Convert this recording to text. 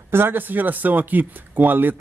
Apesar dessa geração aqui com a letra